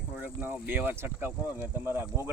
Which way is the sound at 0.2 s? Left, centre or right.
Right.